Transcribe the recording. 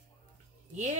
Yeah.